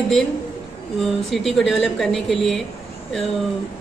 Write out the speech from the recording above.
दिन सिटी को डेवलप करने के लिए।